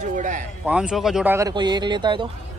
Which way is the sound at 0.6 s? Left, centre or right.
Centre.